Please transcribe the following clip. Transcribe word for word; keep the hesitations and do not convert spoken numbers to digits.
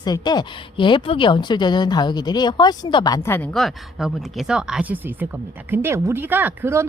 때 예쁘게 연출되는 다육이들이 훨씬 더 많다는 걸 여러분들께서 아실 수 있을 겁니다. 근데 우리가 그런